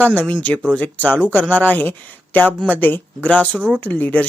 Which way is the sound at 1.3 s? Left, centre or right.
Left.